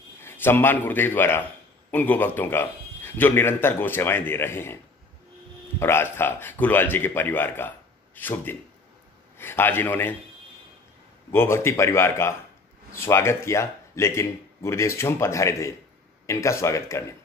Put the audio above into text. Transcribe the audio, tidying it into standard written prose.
सम्मान गुरुदेव द्वारा उन गोभक्तों का जो निरंतर गो सेवाएं दे रहे हैं। और आज था कुलवाल जी के परिवार का शुभ दिन। आज इन्होंने गोभक्ति परिवार का स्वागत किया, लेकिन गुरुदेव स्वयं पधारे थे इनका स्वागत करने।